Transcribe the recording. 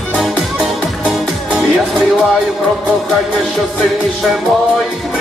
Я співаю про кохання, що сильніше моїх.